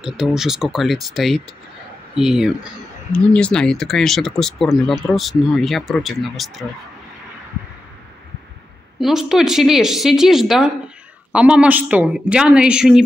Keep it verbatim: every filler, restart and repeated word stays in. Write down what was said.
Это уже сколько лет стоит. И, ну, не знаю, это, конечно, такой спорный вопрос, но я против новостроев. Ну что, Челеш, сидишь, да? А мама что? Диана еще не